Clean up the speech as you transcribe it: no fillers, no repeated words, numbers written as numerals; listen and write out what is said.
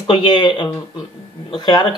को ये ख्याल।